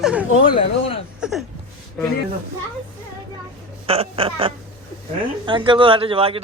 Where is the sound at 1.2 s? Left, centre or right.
Centre.